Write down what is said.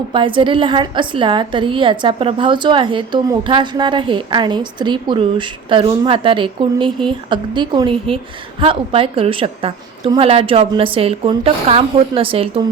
उपाय जरी लहान असला तरी याचा प्रभाव जो आहे तो मोठा असणार आहे आणि स्त्री पुरुष, तरुण, म्हातारे कोणीही, अगदी कोणीही हा उपाय करू शकता. तुम्हाला जॉब नसेल, कोणतं काम होत नसेल.